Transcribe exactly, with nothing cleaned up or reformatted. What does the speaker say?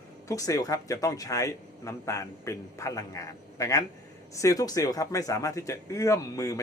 ทุกเซลล์ครับจะต้องใช้น้ำตาลเป็นพลังงาน ดังนั้นเซลล์ทุกเซลล์ครับไม่สามารถที่จะเอื้อมมือมา